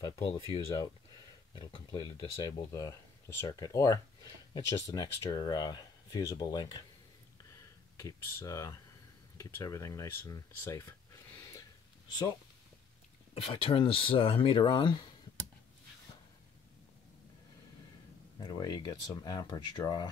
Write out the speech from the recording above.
If I pull the fuse out, it'll completely disable the circuit, or it's just an extra fusible link. Keeps everything nice and safe. So if I turn this meter on, right away you get some amperage draw.